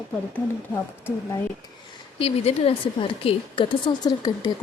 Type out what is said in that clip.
ఫలితాలు రాబోతున్నాయి. ఈ మిథున రాశి వారికి గత సంవత్సరం కంటే.